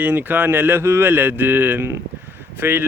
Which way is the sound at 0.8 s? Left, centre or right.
Right.